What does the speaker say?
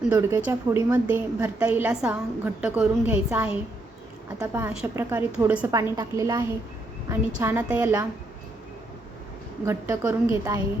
दोडक्याच्या फोडीमध्ये भरता येईल असा घट्ट करून घ्यायचा आहे. आता पहा, अशा प्रकारे थोडंसं पाणी टाकलेलं आहे आणि छान आता याला घट्ट करून घेत आहे.